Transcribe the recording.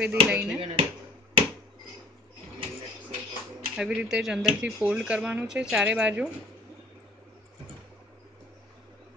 સફેદી લઈને આવી રીતે જ અંદરથી ફોલ્ડ કરવાનું છે ચારે બાજુ.